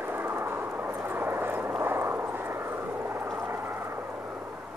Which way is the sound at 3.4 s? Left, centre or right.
Right.